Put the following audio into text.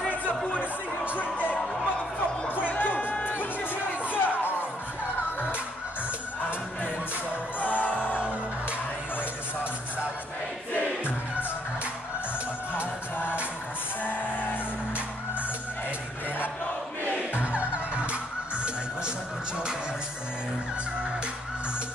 Hands up, you wanna see you drink that motherfucking Grey Goose. Put your hands up. I'm getting so old. I ain't wake this up since I was 18. Apologize if I say anything I don't mean. Like, what's up with your best friends?